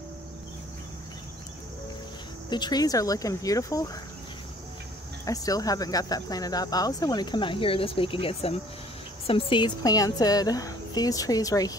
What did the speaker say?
The trees are looking beautiful. I still haven't got that planted up. I also want to come out here this week and get some seeds planted. These trees right